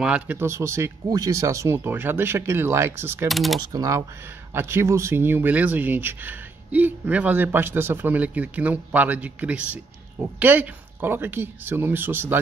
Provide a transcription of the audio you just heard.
Então, se você curte esse assunto, ó, já deixa aquele like, se inscreve no nosso canal, ativa o sininho, beleza, gente? E vem fazer parte dessa família aqui que não para de crescer, ok? Coloca aqui seu nome e sua cidade.